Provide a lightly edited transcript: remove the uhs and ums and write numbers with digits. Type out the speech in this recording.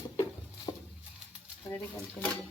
Put it again.